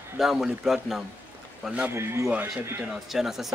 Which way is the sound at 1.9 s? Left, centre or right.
Right.